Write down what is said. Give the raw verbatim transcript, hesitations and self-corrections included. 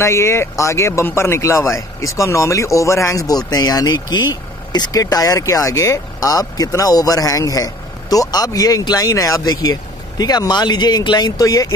ये आगे बम्पर निकला हुआ है, इसको हम नॉर्मली ओवरहैंग्स बोलते हैं, यानी कि इसके टायर के आगे आप कितना ओवरहैंग है। तो अब ये इंक्लाइन है, आप देखिए, ठीक है, मान लीजिए इंक्लाइन, तो ये।